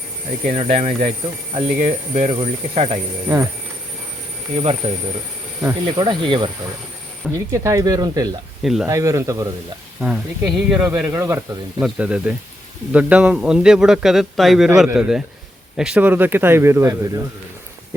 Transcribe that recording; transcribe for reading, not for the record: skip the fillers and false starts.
ಅದಕ್ಕೇನೋ damage ಆಯಿತು, ಅಲ್ಲಿಗೆ ಬೇರು ಕೊಡಲಿಕ್ಕೆ ಸ್ಟಾರ್ಟ್ ಆಗಿದೆ. ಹೀಗೆ ಬರ್ತದೆ ಬೇರು. ಇಲ್ಲಿ ಕೂಡ ಹೀಗೆ ಬರ್ತದೆ. ಇದಕ್ಕೆ ತಾಯಿ ಬೇರು ಅಂತ ಇಲ್ಲ. ಇಲ್ಲ. ತಾಯಿ ಬೇರು ಅಂತ ಬರೋದಿಲ್ಲ. ಇದಕ್ಕೆ ಹೀಗಿರೋ ಬೇರುಗಳು ಬರ್ತದೆ ಅಂತ. ಬರ್ತದೆ. ಅದೇ ದೊಡ್ಡ ಒಂದೇ ಬುಡಕ್ಕಾದ್ರೆ ತಾಯಿ ಬೇರು ಬರ್ತದೆ, ನೆಕ್ಸ್ಟ್ ಬರೋದಕ್ಕೆ ತಾಯಿ ಬೇರು ಬರ್ತದೆ.